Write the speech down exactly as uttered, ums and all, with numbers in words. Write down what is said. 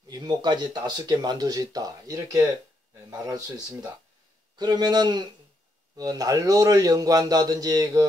윗목까지 따숩게 만들 수 있다. 이렇게 말할 수 있습니다. 그러면은 어, 난로를 연구한다든지 그.